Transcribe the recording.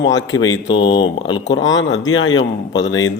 ஆக்கி வைத்தோம். அல் குர்ஆன் அத்தியாயம் 15.